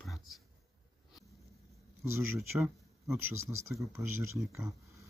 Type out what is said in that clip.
Pracy. Zużycie od 16 października.